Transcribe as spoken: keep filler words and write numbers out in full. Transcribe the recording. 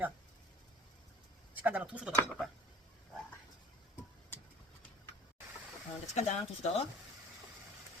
직간장은 두 수저 넣을 거야. 어, 이제 직간장 두 수저.